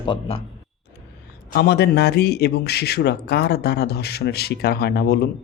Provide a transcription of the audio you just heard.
না। আমাদের নারী এবং শিশুরা কার দ্বারা ধর্ষণের শিকার হয় না বলুন?